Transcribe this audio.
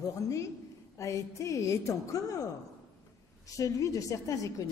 Borné a été et est encore celui de certains économistes.